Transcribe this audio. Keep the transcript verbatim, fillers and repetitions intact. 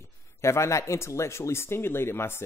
Have I not intellectually stimulated myself?